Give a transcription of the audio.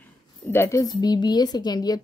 That is BBA second year.